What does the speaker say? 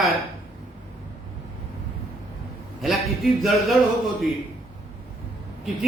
ह्याला किती जळजळ होत होती, किती.